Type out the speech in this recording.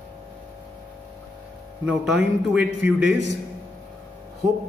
Now time to wait few days. Hope